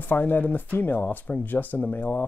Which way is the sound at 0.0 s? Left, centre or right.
Left.